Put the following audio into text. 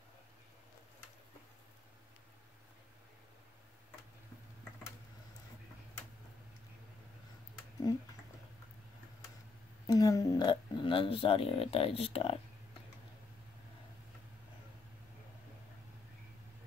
And then this audio that I just got.